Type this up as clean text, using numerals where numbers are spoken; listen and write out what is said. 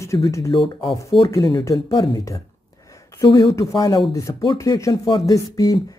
Distributed load of 4 kilonewton per meter. So we have to find out the support reaction for this beam.